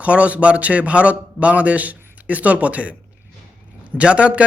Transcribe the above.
খরচ বাড়ছে ভারত বাংলাদেশ স্থলপথে। যাতায়াতকারী।